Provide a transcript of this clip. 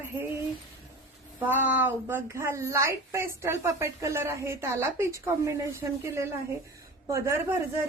आहे. वाव, बघा, light pastel puppet colour आहे, त्याला पीच कॉम्बिनेशन केलेलं आहे. पदर भरजरी.